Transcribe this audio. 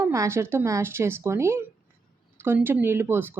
మ్యాషర్తో mash చేసుకొని కొంచెం నీళ్లు పోసుకొని.